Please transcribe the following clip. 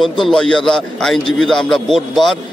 পর্যন্ত লয়াররা, আইনজীবীরা আমরা বোর্ড বার।